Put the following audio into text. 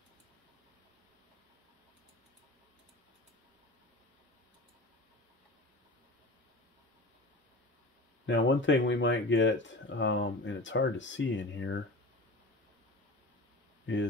Now, one thing we might get, and it's hard to see in here, is